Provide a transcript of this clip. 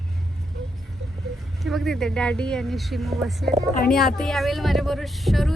हे बघ, तिथे डॅडी आणि शिमू बसले. आणि आता यावेळेला माझ्याबरोबर शरू.